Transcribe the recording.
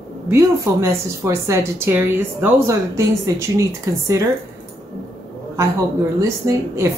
Beautiful message for Sagittarius. Those are the things that you need to consider. I hope you're listening. If